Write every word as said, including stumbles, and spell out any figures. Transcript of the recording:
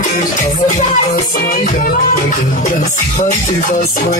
Aman basmaya gelmez, haydi basmaya.